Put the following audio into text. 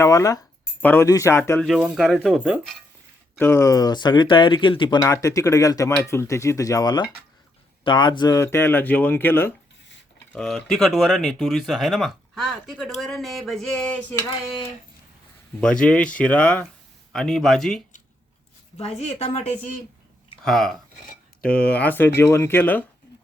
जेवायला. परवा दिवशी आत्याला जेवण करायचं होतं, तर सगळी तयारी केली ती, पण आत्या तिकडे गेल्या त्या माझ्या चुलत्याची इथं जेवायला. तर आज त्याला जेवण केलं. तिखट वरण आहे तुरीचं आहे ना मा? हा, तिखट वरण आहे, भजे आहे, शिरा आहे. भजे, शिरा आणि भाजी. भाजी आहे टमाट्याची. हा, तर असं जेवण केलं.